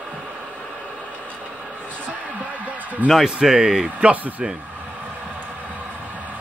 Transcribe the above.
Nice save, Gustafsson.